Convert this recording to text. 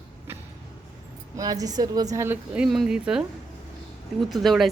माझी सर्व झालं की मग इथं ते उतू दवडायचं.